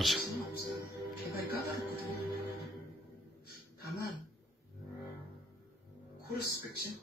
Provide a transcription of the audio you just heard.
백신은 없어요. 개발이 까다롭거든요. 다만 코레스 백신?